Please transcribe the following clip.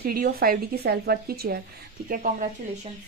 3D और 5D की self worth की चेयर, ठीक है। कॉन्ग्रेचुलेशन।